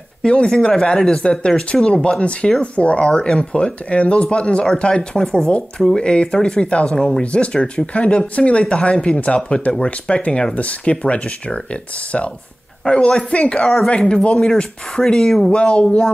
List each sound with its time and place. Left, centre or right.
0.2 s speech: centre
12.8 s speech: centre